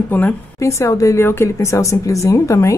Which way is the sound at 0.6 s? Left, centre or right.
Left.